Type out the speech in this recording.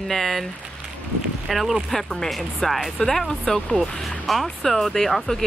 And a little peppermint inside. So that was so cool. Also, they also